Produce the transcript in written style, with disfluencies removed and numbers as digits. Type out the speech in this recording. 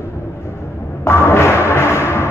(no speech)